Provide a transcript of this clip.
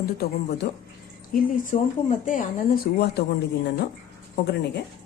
ಒಂದು ತೊಗೊಬೋದು. ಇಲ್ಲಿ ಸೋಂಪು ಮತ್ತು ಅನಾನಸ್ ಹೂವು ತೊಗೊಂಡಿದ್ದೀನಿ ನಾನು ಒಗ್ಗರಣೆಗೆ.